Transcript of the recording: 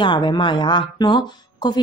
ရတာပဲမရနော်။ ကော်ဖီ။